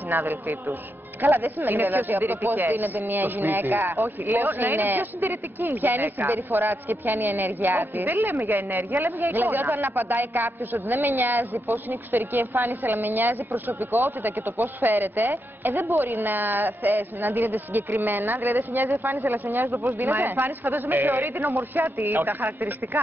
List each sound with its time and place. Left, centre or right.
0.1 s a woman's voice: right